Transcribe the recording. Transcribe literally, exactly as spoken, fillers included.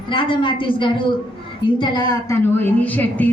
Radha Mathews గారు ఇంతలా తను ఇనిషియేట్.